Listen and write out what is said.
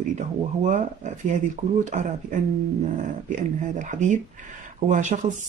يريده. وهو في هذه الكروت أرى بأن هذا الحبيب هو شخص.